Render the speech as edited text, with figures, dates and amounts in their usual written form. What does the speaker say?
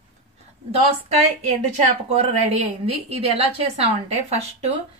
దోసకాయ ఎండు చేప కూర రెడీ అయింది. ఇది ఎలా చేసామంటే ఫస్ట్